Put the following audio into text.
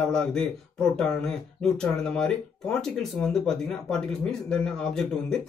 ஆகுது, புரோட்டானு, நியூட்ரான், இந்த மாதிரி பார்ட்டிகல்ஸ் வந்து பார்த்தீங்கன்னா, பார்ட்டிகல்ஸ் மீன்ஸ் இந்த ஆப்ஜெக்ட் வந்து.